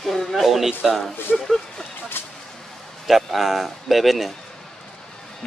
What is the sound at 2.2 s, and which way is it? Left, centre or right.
Speech, left.